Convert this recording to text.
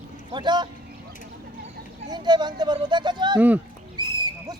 কটা? তিনটে ভাঙতে পারবো, দেখা যাক। হুম।